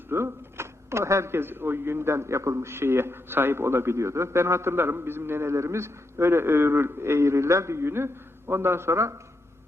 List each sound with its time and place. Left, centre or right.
0.1 s speech: right